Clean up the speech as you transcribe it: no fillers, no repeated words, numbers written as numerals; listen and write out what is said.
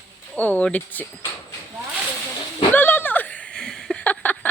ഓടിച്ച്.